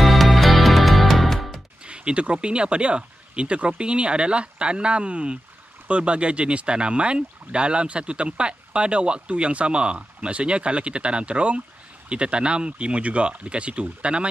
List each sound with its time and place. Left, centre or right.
0.0 s music: centre
1.8 s speech: right